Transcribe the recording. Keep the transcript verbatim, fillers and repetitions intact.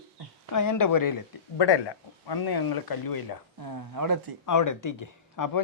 ആ, എന്റെ പുരയിലെത്തി. ഇവിടെ അല്ല, അന്ന് ഞങ്ങൾ കല്ലുവയില്ല. ആ, അവിടെ എത്തി. അവിടെ എത്തിക്ക്. അപ്പോൾ.